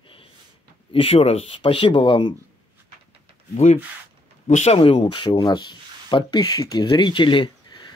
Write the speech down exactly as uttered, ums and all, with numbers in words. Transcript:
Еще раз спасибо вам. Вы, вы самые лучшие у нас подписчики, зрители.